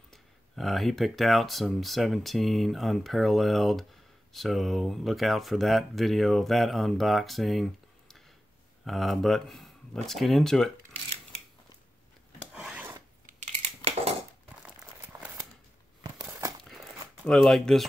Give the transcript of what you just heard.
He picked out some 17 Unparalleled, so look out for that video of that unboxing. But let's get into it. I really like this